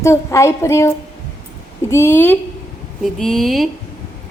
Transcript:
Hi പറയൂ. നിധി, നിധി.